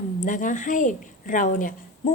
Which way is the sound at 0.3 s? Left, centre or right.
Left.